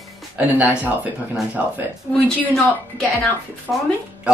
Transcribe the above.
And a nice outfit, pack a nice outfit. Would you not get an outfit for me?